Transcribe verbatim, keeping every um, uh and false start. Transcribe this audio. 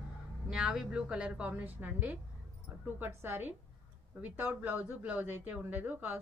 Navy blue colour combination అండి. Two cut saree without blouse, blouse అయితే ఉండదు. Cost.